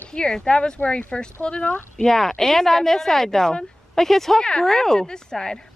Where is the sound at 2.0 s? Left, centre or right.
Centre.